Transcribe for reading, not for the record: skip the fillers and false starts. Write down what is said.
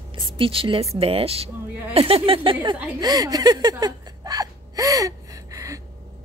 Speechless, Besh? Oh yeah, speechless. I don't know what to talk.